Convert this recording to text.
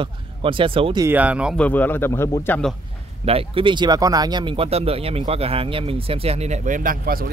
Còn xe xấu thì nó cũng vừa vừa nó tầm hơn 400 rồi. Đấy, quý vị chị bà con nào anh em mình quan tâm được, anh em mình qua cửa hàng, anh em mình xem xe, liên hệ với em Đăng qua số.